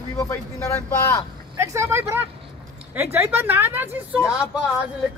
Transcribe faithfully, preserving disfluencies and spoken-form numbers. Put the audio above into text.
Wie vyftien rand, pa. Ek sê my bra. Het jy bananas hier so? Ja pa, as 'n lekker.